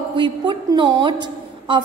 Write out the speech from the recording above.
We put not.